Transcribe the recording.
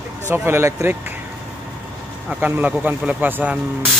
Sovel elektrik akan melakukan pelepasan.